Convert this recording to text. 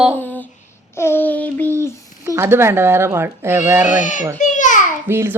A B C. അത് വേണ്ട, വേറെ പാട്, വേറെ റൈംസ് പാട്. വീൽസ്.